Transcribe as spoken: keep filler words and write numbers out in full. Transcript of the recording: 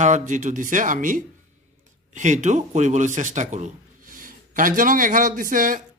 যিটো দিছে আমি সেইটো কৰিবলৈ চেষ্টা কৰোঁ। কাৰ্য নং এঘাৰত দিছে।